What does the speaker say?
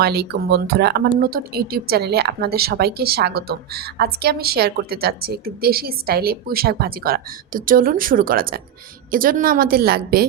আলাইকুম বন্ধুরা, আমার নতুন ইউটিউব চ্যানেলে আপনাদের সবাইকে স্বাগতম। আজকে আমি শেয়ার করতে যাচ্ছি একটি দেশি স্টাইলে পুঁইশাক ভাজি করা। তো চলুন শুরু করা যাক। এজন্য আমাদের লাগবে।